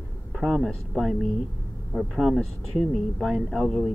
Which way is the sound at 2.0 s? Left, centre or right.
Centre.